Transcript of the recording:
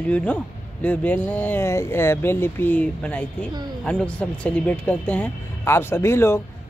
You know, Louis Braille ने Braille लिपि बनाई थी। हम लोग सब सेलिब्रेट करते हैं। आप सभी लोग।